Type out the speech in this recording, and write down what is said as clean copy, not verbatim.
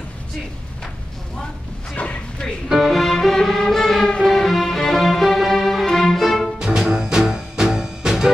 2, 1, 2, 3.